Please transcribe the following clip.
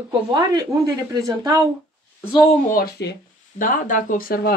Covoare unde reprezentau zoomorfe, da? Dacă observați.